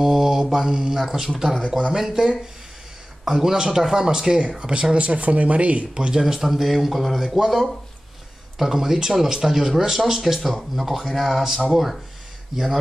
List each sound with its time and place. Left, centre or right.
0.0 s mantra: centre
0.7 s speech: centre
1.3 s speech: centre; by 5.9 s right
5.9 s speech: centre